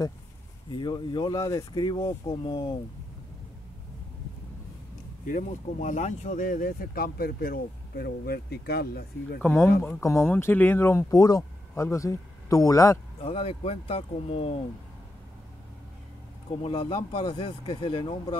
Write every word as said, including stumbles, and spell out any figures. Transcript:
Y yo, yo la describo como, diremos como al ancho de, de ese camper, pero, pero vertical, así vertical. Como un, como un cilindro, un puro, algo así, tubular. Haga de cuenta como, como las lámparas es que se le nombra.